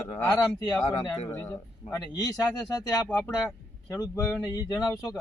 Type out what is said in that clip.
આરામથી આપણને આનું રિઝલ્ટ. અને એ સાથે સાથે આપ આપણા ખેડૂત ભાઈઓને એ જણાવશો કે